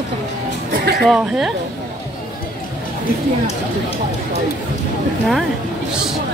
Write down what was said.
Car here. Nice.